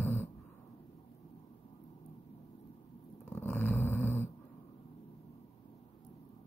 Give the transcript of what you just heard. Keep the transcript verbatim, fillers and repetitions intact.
(no speech)